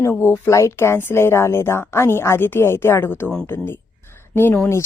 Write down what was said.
నువ్వు flight cancel అయి రాలేదా అని అదితి అయితే అడుగుతూ ఉంటుంది. నేను.